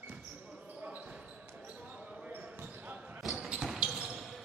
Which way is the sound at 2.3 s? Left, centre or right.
Right.